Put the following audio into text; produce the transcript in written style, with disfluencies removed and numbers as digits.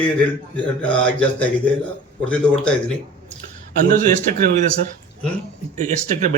Rate ಜಾಸ್ತಿ ಆಗಿದೆ, ಎಲ್ಲ ಹೊಡೆದಿದ್ದು ಕೊಡ್ತಾ ಇದ್ದೀನಿ. ಅಂದಾಜು ಎಷ್ಟು ಎಕರೆ ಹೋಗಿದೆ ಸರ್? ಹ್ಞೂ. ಎಷ್ಟು ಎಕರೆ?